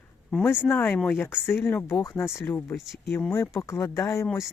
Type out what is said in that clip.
Ми знаємо, як сильно Бог нас любить, і ми покладаємось.